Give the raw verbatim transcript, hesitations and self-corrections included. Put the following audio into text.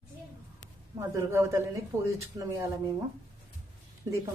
మా దుర్గావ తల్లిని పూజించుకున్నాం ఇవాళ మేము. దీపం.